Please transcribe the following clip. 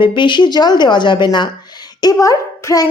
বেশি জল দেওয়া যাবে না। এবার।